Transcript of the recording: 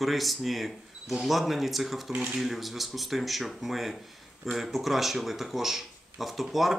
Корисні в обладнанні цих автомобілів в зв'язку з тим, щоб ми покращили також автопарк.